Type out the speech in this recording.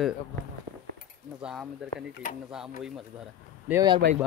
निज़ाम इधर का नहीं ठीक, निज़ाम वही मज़ेदार है। ले यार बाइक।